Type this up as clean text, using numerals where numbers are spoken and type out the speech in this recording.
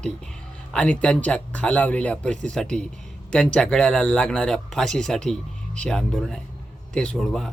आणि त्यांच्या खालावलेल्या परिस्थितीसाठी, त्यांच्या गळ्याला लागणाऱ्या फाशीसाठी हे आंदोलन आहे. ते सोडवा.